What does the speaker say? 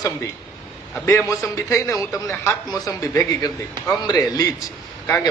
મોસંબી, આ બે મોસંબી થઈને હું તમને 7 મોસંબી ભેગી કરી દઈ અમરેલી જ, કારણ કે.